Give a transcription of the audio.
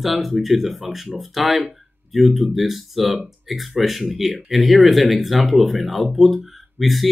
Which is a function of time due to this expression here. And here is an example of an output. We see